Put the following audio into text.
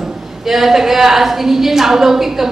या सगळ्या आज तिने जे नावलौकिक.